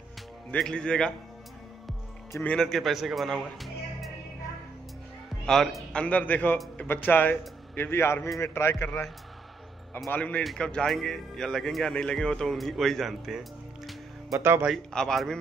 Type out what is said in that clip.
देख लीजिएगा कि मेहनत के पैसे का बना हुआ है। और अंदर देखो बच्चा है, ये भी आर्मी में ट्राई कर रहा है। अब मालूम नहीं कब जाएंगे या लगेंगे या नहीं लगेंगे, वो तो उन्हीं वही जानते हैं। बताओ भाई, आप आर्मी में।